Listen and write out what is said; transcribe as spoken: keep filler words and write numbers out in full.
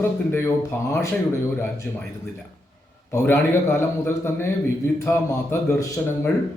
ത്തിന്റെയോ ഭാഷയുടെയോ രാജ്യമായിരുന്നില്ല. പൗരാണിക കാലം മുതൽ തന്നെ വിവിധ മതദർശനങ്ങൾ.